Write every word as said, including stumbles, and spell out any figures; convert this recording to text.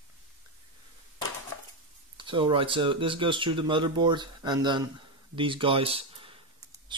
So right, so this goes through the motherboard, and then these guys